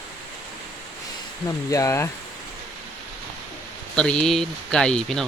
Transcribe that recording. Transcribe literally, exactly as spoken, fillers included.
น้ำยา ตีนไก่พี่น้อง.